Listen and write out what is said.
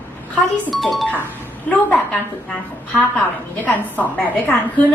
ข้อที่ 17 ค่ะ รูปแบบการฝึกงานของภาคเราเนี่ยมีด้วยกัน 2 แบบด้วยกันคือ